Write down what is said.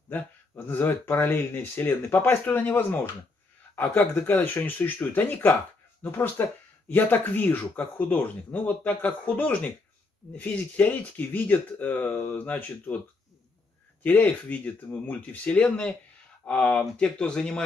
Да? Вот называют параллельные вселенные. Попасть туда невозможно. А как доказать, что они существуют? А никак. Ну просто я так вижу, как художник. Ну вот так как художник, физики-теоретики видят, значит, вот Теряев видит мультивселенные, а те, кто занимается